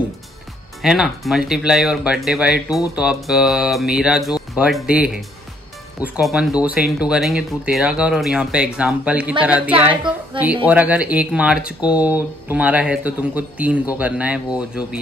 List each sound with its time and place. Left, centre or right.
0.8 s speech: centre